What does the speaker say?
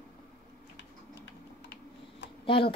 That'll